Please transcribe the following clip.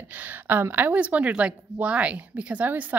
I always wondered, like, why? Because I always thought